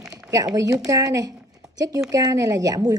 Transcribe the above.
Gạo và yucca này, chất yucca này là giảm mùi.